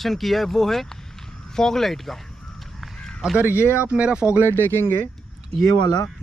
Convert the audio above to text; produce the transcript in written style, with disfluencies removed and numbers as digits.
किया है वो है फॉग लाइट का। अगर ये आप मेरा फॉग लाइट देखेंगे, ये वाला।